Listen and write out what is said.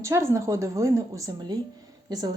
Гончар знаходив глину у землі і